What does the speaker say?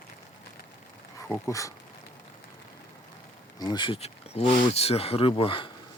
Фокус. Значить, ловиться риба.